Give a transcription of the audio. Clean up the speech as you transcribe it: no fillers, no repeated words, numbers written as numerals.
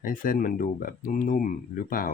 ให้เส้นมันดูแบบนุ่มๆ หรือเปล่า